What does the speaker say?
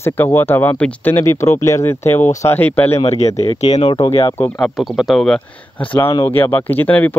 का हुआ था, वहाँ पे जितने भी प्रो प्लेयर्स थे वो सारे ही पहले मर गए थे। के नोट हो गया, आपको पता होगा, अरसलान हो गया, बाकी जितने भी।